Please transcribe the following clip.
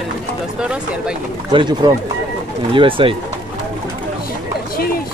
Los toros y al baile. Where are you from? In USA.